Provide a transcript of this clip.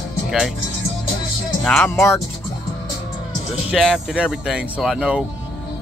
Okay. Now I marked the shaft and everything so I know.